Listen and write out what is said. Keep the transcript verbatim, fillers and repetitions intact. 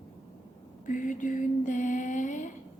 Büyüdüğünde.